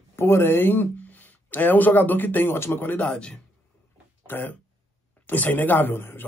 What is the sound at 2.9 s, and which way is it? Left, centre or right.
Speech, centre.